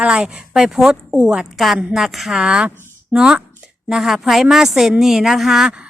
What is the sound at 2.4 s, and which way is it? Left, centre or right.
Speech, centre.